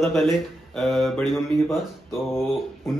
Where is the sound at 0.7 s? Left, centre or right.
Centre.